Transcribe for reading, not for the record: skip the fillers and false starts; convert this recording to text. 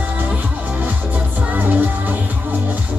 The twilight.